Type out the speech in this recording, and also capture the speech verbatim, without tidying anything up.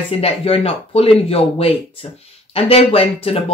That you're not pulling your weight. And they went to the